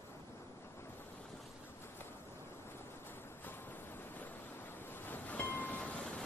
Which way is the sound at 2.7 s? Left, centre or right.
Left.